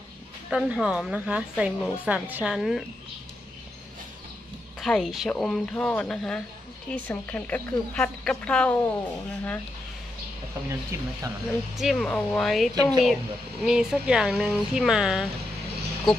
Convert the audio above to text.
ต้นหอมนะคะ ใส่หมูสามชั้น ไข่ชะอมทอดนะคะ ที่สำคัญก็คือผัดกะเพรานะคะ แล้วก็มีน้ำจิ้มไหมสั่ง น้ำจิ้มเอาไว้ต้องมี จิ้มชะอมเหรอ มีสักอย่างหนึ่งที่มากบ